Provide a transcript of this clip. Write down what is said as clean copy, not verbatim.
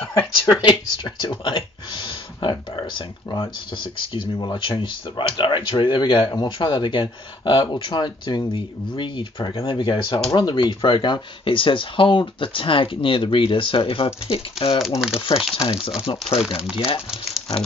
directory straight away. How embarrassing. Right, just excuse me while I change to the right directory. There we go, and we'll try that again. We'll try doing the read program. There we go. So I'll run the read program. It says hold the tag near the reader. So if I pick one of the fresh tags that I've not programmed yet, and